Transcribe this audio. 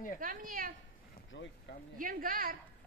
Ко мне! Джой, ко мне. Янгар!